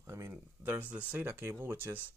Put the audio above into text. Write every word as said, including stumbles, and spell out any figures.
I mean, there's the SATA cable, which is